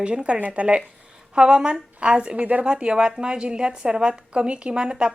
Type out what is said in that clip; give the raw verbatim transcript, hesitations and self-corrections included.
आयोजन करण्यात आलं आहे. हवामान. आज विदर्भात यवतमाळ जिल्ह्यात सर्वात कमी किमान तापमान.